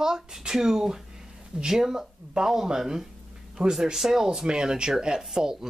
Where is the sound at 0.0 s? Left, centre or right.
Centre.